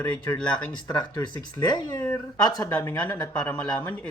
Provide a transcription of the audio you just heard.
Literature lacking structure 6 layer. At sa dami nga nun at para malaman nyo,